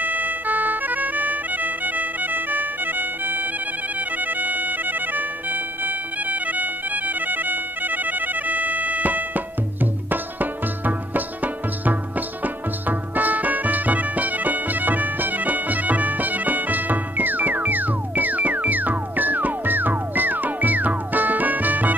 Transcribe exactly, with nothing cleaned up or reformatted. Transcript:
(no speech)